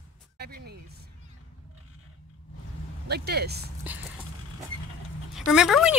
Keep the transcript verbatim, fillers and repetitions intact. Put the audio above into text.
Grab your knees. Like this. Remember when you